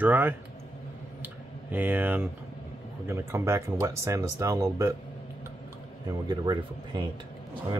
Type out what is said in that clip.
Dry, and we're going to come back and wet sand this down a little bit, and we'll get it ready for paint. So I'm